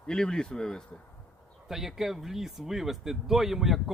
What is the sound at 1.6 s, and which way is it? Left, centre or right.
Speech, centre.